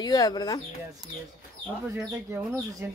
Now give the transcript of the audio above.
Ayuda, ¿verdad? Sí, así es. No, pues fíjate que uno se siente.